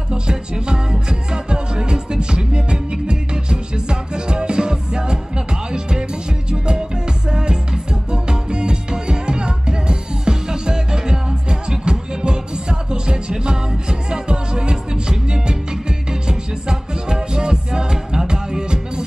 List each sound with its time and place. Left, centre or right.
0.1 s music: right